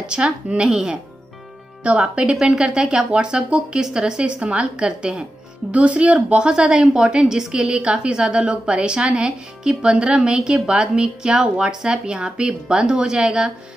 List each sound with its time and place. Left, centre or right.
0.0 s a woman's voice: centre